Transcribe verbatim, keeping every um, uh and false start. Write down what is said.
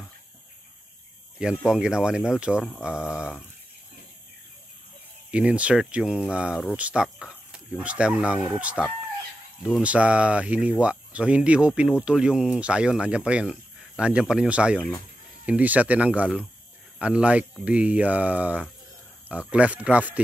Yan po ang ginawa ni Melchor. Uh, in-insert yung uh, rootstock, yung stem ng rootstock doon sa hiniwa. So hindi ho pinutol yung sayon, nandiyan pa rin. Nandiyan pa rin yung sayon, no? Hindi siya tinanggal, unlike the uh, uh, cleft grafting.